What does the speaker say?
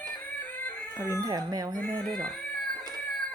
อรินแถมแมวให้แม่ด้วยเหรอ?